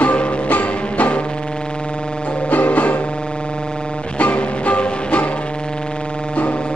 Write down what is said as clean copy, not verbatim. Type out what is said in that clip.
(no speech)